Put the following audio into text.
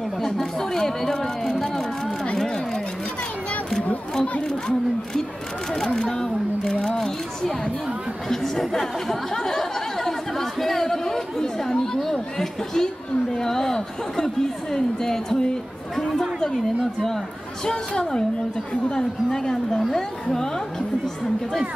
네, 목소리의 매력을 담당하고 있습니다. 네. 그리고요? 그리고 저는 빛을 담당하고 있는데요. 빛이 아닌 빛. 그 빛이 아니고 빛인데요. 그 빛은 이제 저희 긍정적인 에너지와 시원시원한 외모로 이제 구구단을 빛나게 한다는 그런 깊은 뜻이 담겨져 있습니다.